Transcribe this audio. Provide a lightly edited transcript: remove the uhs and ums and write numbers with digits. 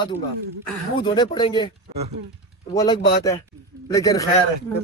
दूंगा, मुंह धोने पड़ेंगे वो अलग बात है, लेकिन खैर है।